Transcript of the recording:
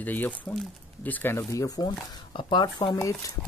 The earphone, this kind of the earphone. Apart from it,